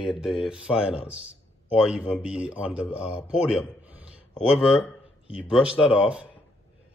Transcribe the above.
Made the finals or even be on the podium. However, he brushed that off.